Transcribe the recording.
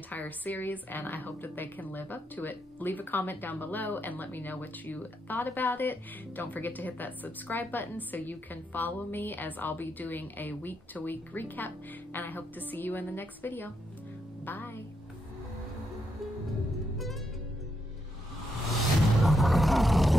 Entire series, and I hope that they can live up to it. Leave a comment down below and let me know what you thought about it. Don't forget to hit that subscribe button so you can follow me as I'll be doing a week-to-week recap, and I hope to see you in the next video. Bye.